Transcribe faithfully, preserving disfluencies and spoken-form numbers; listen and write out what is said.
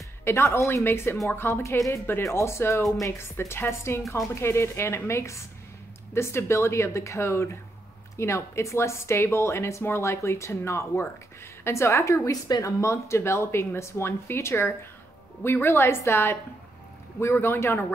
It not only makes it more complicated, but it also makes the testing complicated, and it makes the stability of the code, you know, it's less stable and it's more likely to not work. And so after we spent a month developing this one feature, we realized that we were going down a